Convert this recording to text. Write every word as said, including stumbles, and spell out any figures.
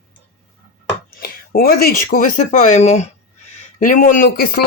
У водичку висипаємо лимонну кислоту.